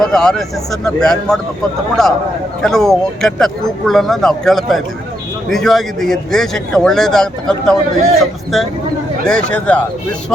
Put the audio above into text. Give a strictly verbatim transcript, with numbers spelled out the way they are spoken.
R S S ಅನ್ನು ban ಮಾಡಬೇಕು ಅಂತ ಕೂಡ ಕೆಲವು ಕೆಟ್ಟ ಕೂಗುಗಳನ್ನು ನಾವು ಕೇಳ್ತಾ ಇದ್ದೀವಿ. ನಿಜವಾಗಿ ಇದು ಈ ದೇಶಕ್ಕೆ ಒಳ್ಳೆಯದಾಗತಕ್ಕಂಥ ಒಂದು ಈ ಸಂಸ್ಥೆ ದೇಶದ ವಿಶ್ವ.